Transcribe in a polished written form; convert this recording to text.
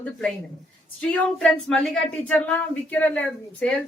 வந்து plain. ஸ்ரீயோம் trends Mallika டீச்சர்லாம் விற்கிற sales.